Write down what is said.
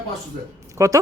500 sir. কত?